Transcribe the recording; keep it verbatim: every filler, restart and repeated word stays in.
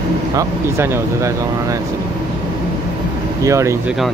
好，一三九是在双方站十一二零是杠。